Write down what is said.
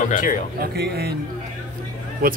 Material. Okay, and What's